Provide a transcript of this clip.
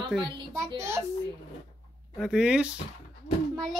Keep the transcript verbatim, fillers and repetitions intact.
That is That is? Malay.